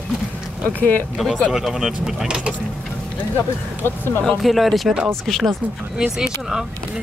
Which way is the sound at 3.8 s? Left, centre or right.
Left.